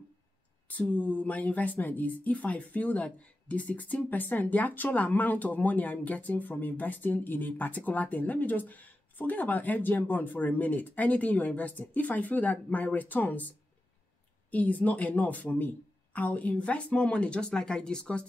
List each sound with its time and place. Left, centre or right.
0.7 s speech: left